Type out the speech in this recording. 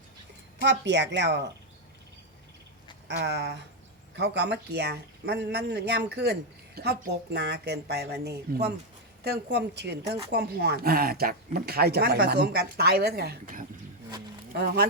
พอเปียกแล้วเขาก็เอามาเกลี่ยมันย่ำขึ้นเขาปกหนาเกินไปวันนี้ ความเทิงความชื้นเทิงความร้อน จากมันคายจากใบมัน มันผสมกันตายเบิดค่ะ ครับ เออฮ้อน